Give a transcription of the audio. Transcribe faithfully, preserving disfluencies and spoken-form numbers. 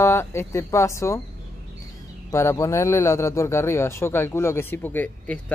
Este paso para ponerle la otra tuerca arriba. Yo calculo que sí, porque esta